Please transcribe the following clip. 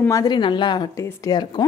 மாதிரி நல்லா டேஸ்டியாக இருக்கும்.